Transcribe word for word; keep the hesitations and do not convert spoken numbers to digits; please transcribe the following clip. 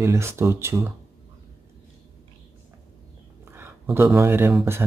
Pilih setuju. Untuk mengirim pesan.